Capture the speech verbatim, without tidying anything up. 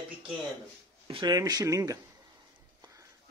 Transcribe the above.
Pequeno. Isso aí é mexilinga.